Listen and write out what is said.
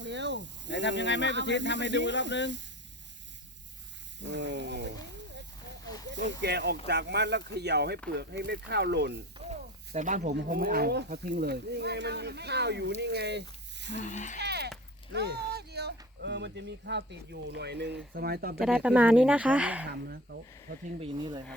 เร็ว ไหนทำยังไงแม่ประทินทำให้ดูอีกรอบนึง โอ้ต้องแกะออกจากมัดแล้วเขย่าให้เปลือกให้เม็ดข้าวหล่น แต่บ้านผมเขาไม่เอาเขาทิ้งเลย นี่ไงมันมีข้าวอยู่นี่ไง นี่ เออ มันจะมีข้าวติดอยู่หน่อยนึง สมัยตอน จะได้ประมาณนี้นะคะ เขาไม่ทำนะเขาทิ้งไปอย่างนี้เลยครับ